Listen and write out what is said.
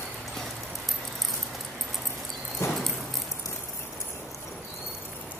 (no speech)